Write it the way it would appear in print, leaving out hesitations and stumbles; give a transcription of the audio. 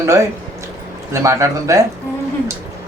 ఇలా మాట్లాడుతుంటే.